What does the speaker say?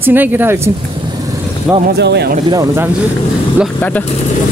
एकछिन है केटा, एकछिन। ल म चाहिँ अब यहाँबाट बिदा हुन चाहन्छु। ल टाटा।